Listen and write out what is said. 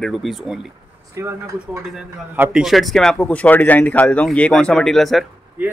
Rupees only. इसके बाद मैं कुछ और डिज़ाइन दिखा देता हूँ। अब टी शर्ट्स के मैं आपको कुछ और डिज़ाइन दिखा देता हूँ। ये कौन सा मटीरियल है सर? ये।